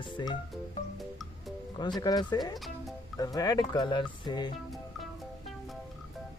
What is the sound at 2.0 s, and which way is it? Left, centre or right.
Speech, centre.